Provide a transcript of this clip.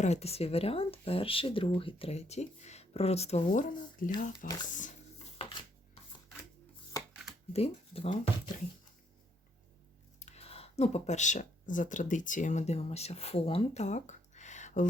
Обирайте свій варіант, перший, другий, третій. Пророцтво Ворона для вас. Один, два, три. Ну, по-перше, за традицією ми дивимося фон, так.